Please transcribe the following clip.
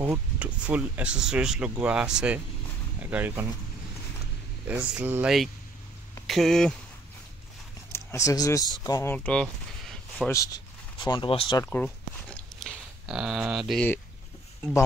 বহুত ফুল এচেচৰিজ লগোৱা আছে গাড়ীখন। Is like accessories কওঁ তো ফাৰ্ষ্ট ফ্ৰণ্টৰ পৰা ষ্টাৰ্ট কৰোঁ। দি।